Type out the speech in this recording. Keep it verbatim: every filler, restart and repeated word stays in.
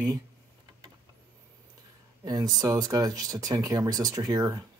And so it's got just a ten K ohm resistor here.